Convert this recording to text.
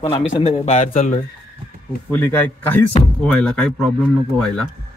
पण आम्ही संध्याकाळी बाहेर चाललोय. होपफुली काहीच नको व्हायला, काही प्रॉब्लेम नको व्हायला.